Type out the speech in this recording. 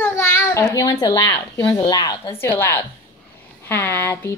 Oh, he wants it loud. He wants it loud. Let's do it loud. Happy